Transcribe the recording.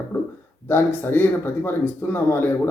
అప్పుడు దానికి సరైన ప్రతిఫలం ఇస్తున్నామా లేదా కూడా.